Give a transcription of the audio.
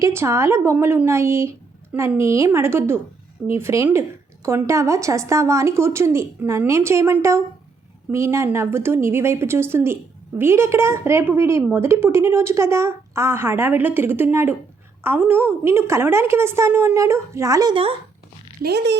చాలా బొమ్మలు ఉన్నాయి. నన్నేం అడగొద్దు. నీ ఫ్రెండ్ కొంటావా చస్తావా అని కూర్చుంది. నన్నేం చేయమంటావు? మీనా నవ్వుతూ నివి వైపు చూస్తుంది. వీడెక్కడా? రేపు వీడి మొదటి పుట్టినరోజు కదా, ఆ హడావిడిలో తిరుగుతున్నాడు. అవును, నిన్ను కలవడానికి వస్తాను అన్నాడు, రాలేదా? లేదే.